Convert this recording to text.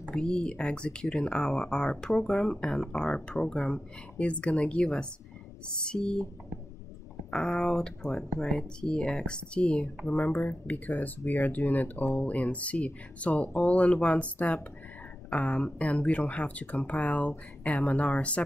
We executing our R program, and R program is gonna give us C output, right? TXT, remember, because we are doing it all in C. So all in one step, and we don't have to compile M and R.